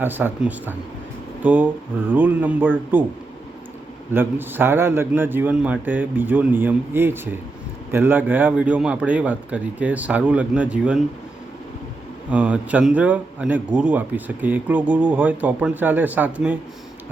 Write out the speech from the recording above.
આ સાતમું સ્થાન. તો રૂલ નંબર 2, સારા લગ્ન જીવન માટે બીજો નિયમ એ છે. પહેલાં ગયા વિડીયોમાં આપણે એ વાત કરી કે સારું લગ્ન જીવન ચંદ્ર અને ગુરુ આપી શકે. એકલો ગુરુ હોય તો પણ ચાલે સાતમે.